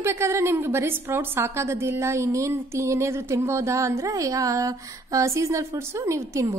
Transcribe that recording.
ಬೇಕಾದ್ರೆ ನಿಮ್ಗೆ ಬರೀ ಸ್ಪ್ರೌಟ್ ಸಾಕಾಗೋದಿಲ್ಲ, ಏನಾದ್ರು ತಿನ್ಬೋದಾ ಅಂದ್ರೆ ಸೀಸನಲ್ ಫ್ರೂಟ್ಸು ನೀವು ತಿನ್ಬೋದು.